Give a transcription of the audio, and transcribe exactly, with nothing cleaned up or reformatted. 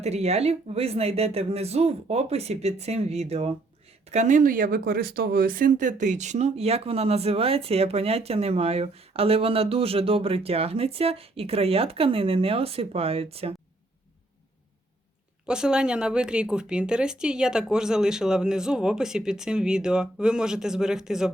Матеріалів ви знайдете внизу в описі під цим відео. Тканину я використовую синтетичну, як вона називається, я поняття не маю, але вона дуже добре тягнеться і края тканини не осипаються. Посилання на викрійку в Пінтересті я також залишила внизу в описі під цим відео. Ви можете зберегти зображення.